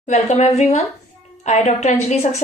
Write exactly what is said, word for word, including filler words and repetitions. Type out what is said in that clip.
Welcome everyone. I Doctor Anjali Saxena.